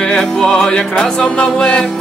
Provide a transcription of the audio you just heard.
Бо як разом нам легко.